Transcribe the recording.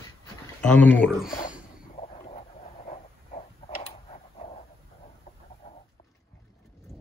On the motor.